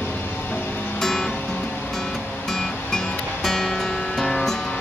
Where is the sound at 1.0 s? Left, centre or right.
Centre.